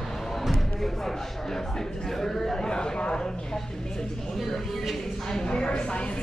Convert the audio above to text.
Kept maintained for periods of time. Science.